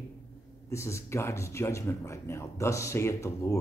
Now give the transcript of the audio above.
This is God's judgment right now. Thus saith the Lord.